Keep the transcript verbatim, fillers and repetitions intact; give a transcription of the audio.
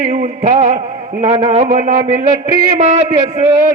उंथा नाना मना मिलिटरी मा देस.